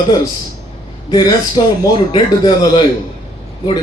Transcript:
Others, the rest are more dead than alive. ನೋಡಿ.